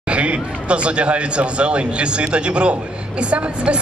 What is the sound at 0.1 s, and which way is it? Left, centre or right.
A woman's voice, right.